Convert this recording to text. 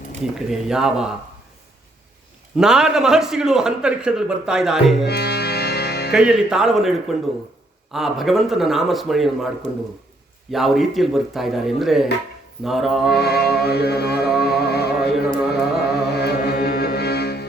ಈ ಕಡೆ ಯಾವ ನಾರದ ಮಹರ್ಷಿಗಳು ಅಂತರಿಕ್ಷದಲ್ಲಿ ಬರ್ತಾ ಇದ್ದಾರೆ, ಕೈಯಲ್ಲಿ ತಾಳವನ್ನು ಹಿಡ್ಕೊಂಡು ಆ ಭಗವಂತನ ನಾಮಸ್ಮರಣೆಯನ್ನು ಮಾಡಿಕೊಂಡು ಯಾವ ರೀತಿಯಲ್ಲಿ ಬರ್ತಾ ಇದ್ದಾರೆ ಅಂದರೆ, ನಾರಾಯಣ ನಾರಾಯಣ ನಾರಾಯಣ.